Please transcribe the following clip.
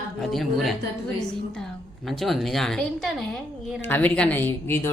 అది బూరే. తింటా. మంచిగా ఉంది నిజానే. తింటానే. అవిటికన్నా ఈ.